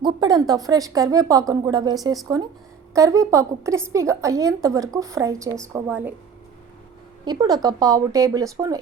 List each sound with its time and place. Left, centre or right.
0.0 s a woman's voice: centre
7.3 s a woman's voice: centre